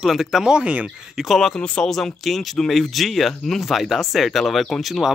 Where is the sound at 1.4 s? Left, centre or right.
Centre.